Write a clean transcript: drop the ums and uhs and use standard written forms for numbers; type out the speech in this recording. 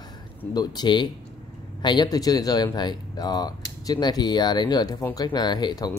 Độ chế hay nhất từ trước đến giờ em thấy. Đó, chiếc này thì đánh lửa theo phong cách là hệ thống.